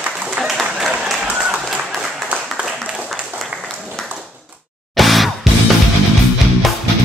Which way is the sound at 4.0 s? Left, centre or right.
Centre.